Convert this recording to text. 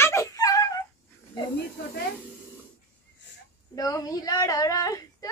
डोमी छोटे। डोमी लड़।